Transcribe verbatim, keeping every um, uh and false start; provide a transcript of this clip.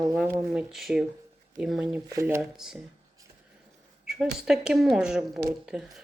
Королева мечів і маніпуляція. Щось таке може бути.